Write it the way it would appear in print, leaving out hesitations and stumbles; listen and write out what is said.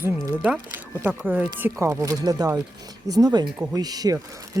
Зрозуміли, да? Отак цікаво виглядають. Із новенького іще.